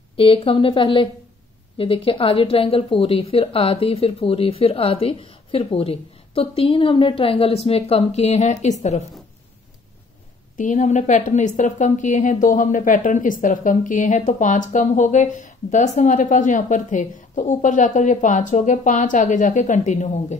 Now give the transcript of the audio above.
एक हमने पहले ये देखिए आधी ट्रायंगल पूरी, फिर आधी, फिर पूरी, फिर आधी, फिर पूरी, तो 3 हमने ट्रायंगल इसमें कम किए हैं इस तरफ, 3 हमने पैटर्न इस तरफ कम किए हैं, 2 हमने पैटर्न इस तरफ कम किए हैं, तो 5 कम हो गए। 10 हमारे पास यहाँ पर थे तो ऊपर जाकर ये 5 हो गए, 5 आगे जाके कंटिन्यू होंगे।